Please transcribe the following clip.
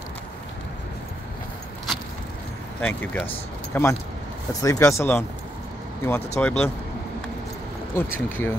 Thank you, Gus. Come on, let's leave Gus alone. You want the toy, Blue? Oh, thank you.